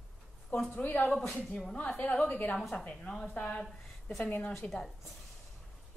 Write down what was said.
Construir algo positivo, ¿no? Hacer algo que queramos hacer, no estar defendiéndonos y tal.